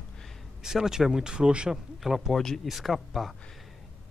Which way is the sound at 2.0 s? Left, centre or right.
Centre.